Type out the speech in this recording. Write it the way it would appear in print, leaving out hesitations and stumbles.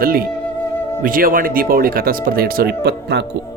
ದಲ್ಲಿ ವಿಜಯವಾಣಿ ದೀಪಾವಳಿ ಕಥಾ ಸ್ಪರ್ಧೆ 2024.